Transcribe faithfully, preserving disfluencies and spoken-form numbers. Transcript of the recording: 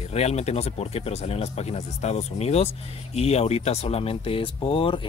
Realmente no sé por qué, pero salió en las páginas de Estados Unidos y ahorita solamente es por